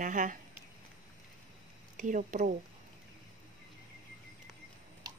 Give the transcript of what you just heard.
นะคะ ที่เราปลูก